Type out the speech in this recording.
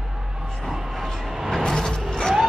What's wrong about you?